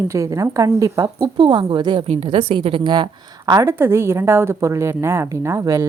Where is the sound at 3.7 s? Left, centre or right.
Right.